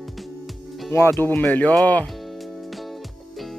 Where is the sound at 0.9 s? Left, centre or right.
Left.